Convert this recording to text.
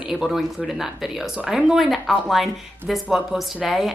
Able to include in that video. So I am going to outline this blog post today.